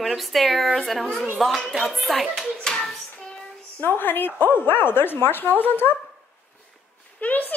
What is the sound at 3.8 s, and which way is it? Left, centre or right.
Speech, left.